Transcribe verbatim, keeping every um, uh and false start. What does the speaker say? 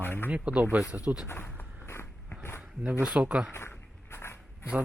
Мені подобається. Тут невисока.